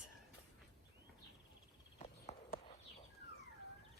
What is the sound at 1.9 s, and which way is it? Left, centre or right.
Horse, centre.